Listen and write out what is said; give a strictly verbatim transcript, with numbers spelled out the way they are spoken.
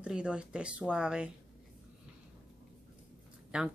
Nutrido, esté suave.